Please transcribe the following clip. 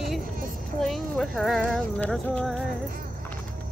Is playing with her little toys.